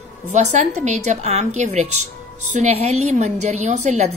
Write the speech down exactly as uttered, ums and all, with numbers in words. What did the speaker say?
वसंत में जब आम के वृक्ष सुनहली मंजरियों से लद।